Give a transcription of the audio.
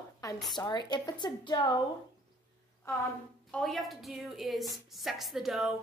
I'm sorry, if it's a doe, all you have to do is sex the doe.